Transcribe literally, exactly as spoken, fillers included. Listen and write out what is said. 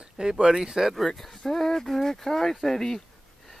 Hey, buddy, Cedric. Cedric, hi, Ceddy.